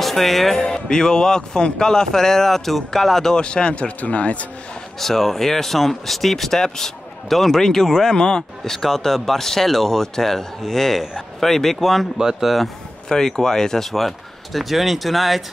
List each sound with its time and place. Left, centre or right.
0.0 s speech: centre
0.6 s speech: centre
3.3 s speech: left
5.0 s speech: centre
12.2 s speech: centre
13.1 s speech: centre
13.9 s speech: centre